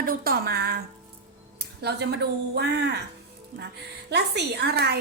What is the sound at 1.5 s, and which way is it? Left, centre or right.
A woman's voice, right.